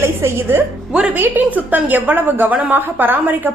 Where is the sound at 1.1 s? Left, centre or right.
Right.